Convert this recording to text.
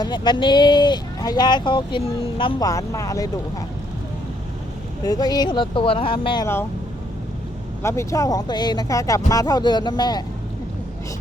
วันนี้ฮายาเขากินน้ำหวานมาอะไรดุค่ะ ถือเก้าอี้คนละตัวนะคะ แม่เรา รับผิดชอบของตัวเองนะคะ กลับมาเท่าเดิมนะแม่